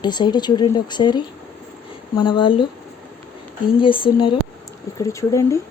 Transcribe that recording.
ఈ సైడ్ చూడండి ఒకసారి, మన వాళ్ళు ఏం చేస్తున్నారు ఇక్కడ చూడండి.